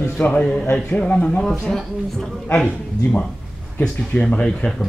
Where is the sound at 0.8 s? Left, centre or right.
Left.